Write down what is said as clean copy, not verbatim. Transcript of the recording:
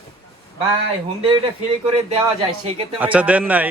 ভাই, হোম ডেলিভারিটা ফ্রি করে দেওয়া যায়, সেই ক্ষেত্রে। আচ্ছা, দেন না।